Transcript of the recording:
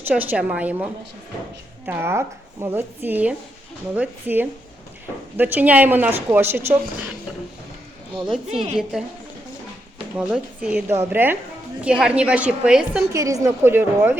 Що ще маємо? Так, молодці, молодці. Дочиняємо наш кошечок. Молодці, діти. Молодці, добре. Які гарні ваші писанки, різнокольорові.